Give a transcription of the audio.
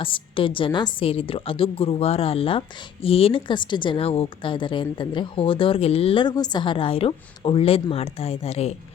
ಅಷ್ಟು ಜನ ಸೇರಿದರು. ಅದು ಗುರುವಾರ ಅಲ್ಲ. ಏನಕ್ಕಷ್ಟು ಜನ ಹೋಗ್ತಾ ಇದ್ದಾರೆ ಅಂತಂದರೆ, ಹೋದವ್ರಿಗೆಲ್ಲರಿಗೂ ಸಹ ರಾಯರು ಒಳ್ಳೇದು ಮಾಡ್ತಾ ಇದ್ದಾರೆ.